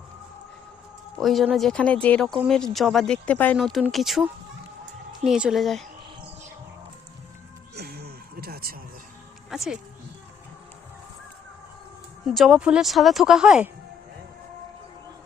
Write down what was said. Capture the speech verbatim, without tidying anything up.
ওই জন্য যেখানে যে রকমের জবা দেখতে পায় নতুন কিছু নিয়ে চলে যায়। এটা আছে আমাদের। আছে জবা ফুলের সাদা থোকা হয়।